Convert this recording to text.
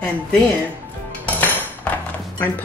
And then I'm